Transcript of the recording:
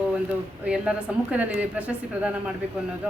ಒಂದು ಎಲ್ಲರ ಸಮ್ಮುಖದಲ್ಲಿ ಪ್ರಶಸ್ತಿ ಪ್ರದಾನ ಮಾಡಬೇಕು ಅನ್ನೋದು.